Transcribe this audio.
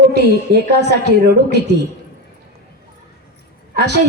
कोटी एकासाठी रडू किती, असे.